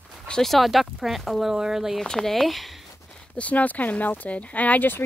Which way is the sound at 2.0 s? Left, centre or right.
Centre.